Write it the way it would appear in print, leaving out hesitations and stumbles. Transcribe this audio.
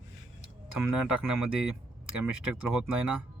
Thumbnail टाकण्यामध्ये काही mistake तर होत नाही ना?